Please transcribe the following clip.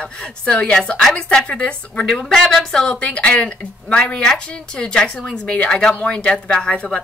So yeah, so I'm excited for this. We're doing BamBam solo thing. And my reaction to Jackson Wang's Made It, I got more in depth about how I feel about